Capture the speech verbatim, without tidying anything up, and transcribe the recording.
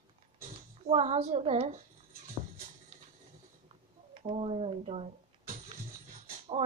Wow, how's he up there? Oh, no, you don't. Oh,